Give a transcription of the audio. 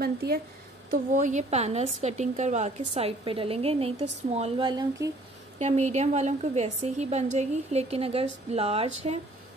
बनती है तो वो ये पैनल्स कटिंग करवा के साइड पे डलेंगे, नहीं तो स्मॉल वालों की या मीडियम वालों को वैसे ही बन जाएगी, लेकिन अगर लार्ज है।